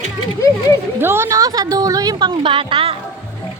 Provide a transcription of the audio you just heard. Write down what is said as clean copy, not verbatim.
Doon oh, sa dulo yung pangbata.